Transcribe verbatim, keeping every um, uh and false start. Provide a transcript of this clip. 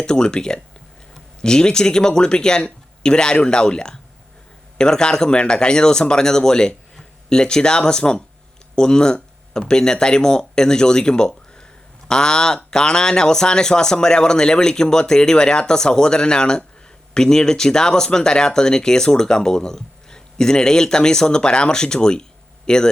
കുളിപ്പിക്കാൻ, ജീവിച്ചിരിക്കുമ്പോൾ കുളിപ്പിക്കാൻ ഇവരാരും ഉണ്ടാവില്ല, ഇവർക്കാർക്കും വേണ്ട. കഴിഞ്ഞ ദിവസം പറഞ്ഞതുപോലെ ഇല്ല, ചിതാഭസ്മം ഒന്ന് പിന്നെ തരുമോ എന്ന് ചോദിക്കുമ്പോൾ ആ കാണാൻ അവസാന ശ്വാസം വരെ അവർ നിലവിളിക്കുമ്പോൾ തേടി വരാത്ത സഹോദരനാണ് പിന്നീട് ചിതാഭസ്മം തരാത്തതിന് കേസ് കൊടുക്കാൻ പോകുന്നത്. ഇതിനിടയിൽ തമീസ് ഒന്ന് പരാമർശിച്ചു പോയി, ഏത്?